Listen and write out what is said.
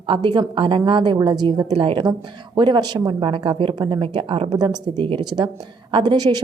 അധികം അനങ്ങാതെയുള്ള ജീവിതത്തിലായിരുന്നു. ഒരു വർഷം മുൻപാണ് കവിയൂർ പൊന്നമ്മയ്ക്ക് അർബുദം സ്ഥിരീകരിച്ചത്. അതിനുശേഷം.